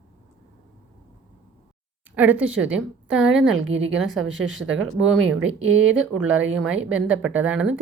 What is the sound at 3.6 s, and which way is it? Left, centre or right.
Speech, right.